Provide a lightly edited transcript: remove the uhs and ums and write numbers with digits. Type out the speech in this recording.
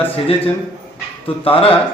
সেজেছেন, তো তারা।